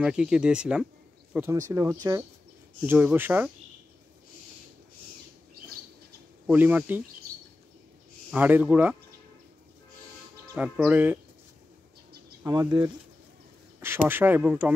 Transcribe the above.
আমরা কী কী দিয়েছিলাম। প্রথমে ছিল হচ্ছে জৈব সার, পলিমাটি, হাড়ের গুঁড়া, তারপরে আমাদের শসা এবং টমেটো।